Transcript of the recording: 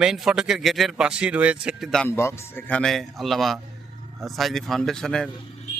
Main ফটকের গেটের পাশেই রয়েছে একটি দান বক্স। এখানে আল্লামা সাঈদী ফাউন্ডেশনের